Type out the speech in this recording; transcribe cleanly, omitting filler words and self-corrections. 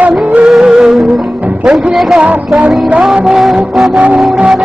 A mí, hoy llegas a mi lado como una.